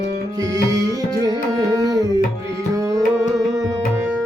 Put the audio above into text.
কি যে প্রিয়।